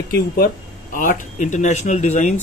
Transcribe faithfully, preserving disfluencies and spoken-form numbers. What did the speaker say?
के ऊपर आठ इंटरनेशनल डिजाइन।